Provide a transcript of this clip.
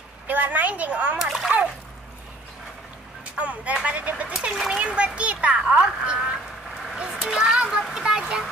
Diwarnain jing Om harus. Om, daripada dibetusin mendingan buat kita, Om. Ini Om, buat kita aja.